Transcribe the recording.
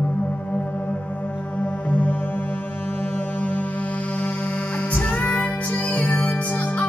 I turn to you to